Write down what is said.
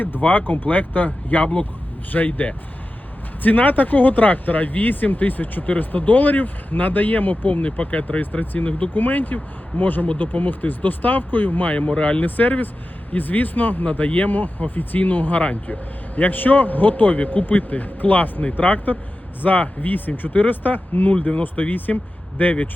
Два комплекта яблук вже йде. Ціна такого трактора 8400 доларів. Надаємо повний пакет реєстраційних документів, можемо допомогти з доставкою, маємо реальний сервіс і, звісно, надаємо офіційну гарантію. Якщо готові купити класний трактор за 8400, 098 9.